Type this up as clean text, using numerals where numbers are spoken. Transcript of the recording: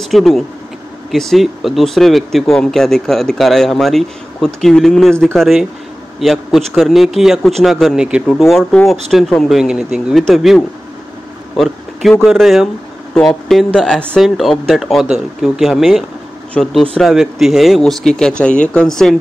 To do, किसी दूसरे व्यक्ति को हम क्या दिखा रहे हैं, हमारी खुद की विलिंगनेस दिखा रहे हैं या कुछ करने की या कुछ ना करने की, to do or to abstain from doing anything with a view. और क्यों कर रहे हैं हम? To obtain the assent of that other, क्योंकि हमें जो दूसरा व्यक्ति है उसकी क्या चाहिए, कंसेंट।